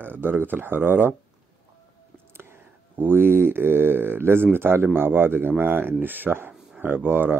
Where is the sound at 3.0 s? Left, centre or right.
Right.